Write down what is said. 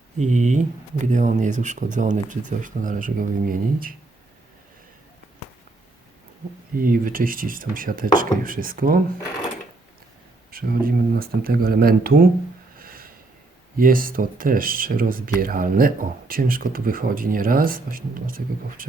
I gdy on jest uszkodzony czy coś, to należy go wymienić. I wyczyścić tą siateczkę i wszystko. Przechodzimy do następnego elementu. Jest to też rozbieralne. O, ciężko to wychodzi nieraz. Właśnie dlatego go